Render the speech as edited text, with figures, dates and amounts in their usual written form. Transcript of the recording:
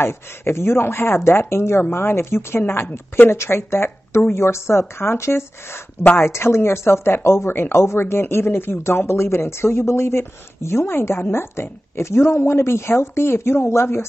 If you don't have that in your mind, if you cannot penetrate that through your subconscious by telling yourself that over and over again, even if you don't believe it until you believe it, you ain't got nothing. If you don't want to be healthy, if you don't love yourself,